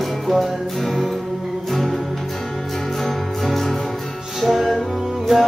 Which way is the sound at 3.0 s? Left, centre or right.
Centre.